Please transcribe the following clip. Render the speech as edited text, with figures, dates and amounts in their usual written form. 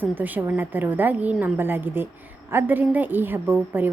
ಸಂತೋಷವನ್ನು ತರುವುದಾಗಿ ನಂಬಲಾಗಿದೆ. ಆದ್ದರಿಂದ ಈ ಹಬ್ಬವು.